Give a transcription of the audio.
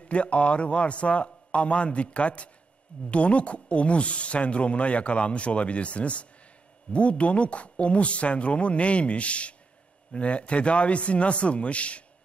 Ağrı varsa aman dikkat, donuk omuz sendromuna yakalanmış olabilirsiniz. Bu donuk omuz sendromu neymiş? Tedavisi nasılmış?